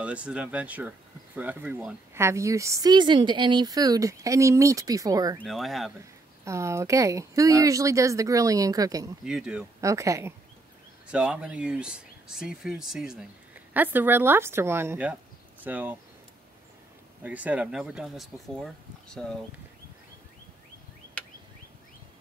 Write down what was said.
This is an adventure for everyone. Have you seasoned any food, any meat before? No, I haven't. Okay. Who usually does the grilling and cooking? You do. Okay. So I'm going to use seafood seasoning. That's the Red Lobster one. Yeah. So, like I said, I've never done this before, so.